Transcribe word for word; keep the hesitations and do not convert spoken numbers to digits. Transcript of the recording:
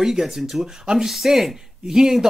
He gets into it. I'm just saying he ain't the